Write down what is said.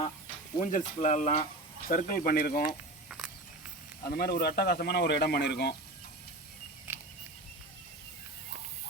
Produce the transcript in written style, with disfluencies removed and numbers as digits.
ஊஞ்சல்ஸ் விளாட்லாம், சர்க்கிள் பண்ணியிருக்கோம். அந்த மாதிரி ஒரு அட்டகாசமான ஒரு இடம் பண்ணியிருக்கோம்.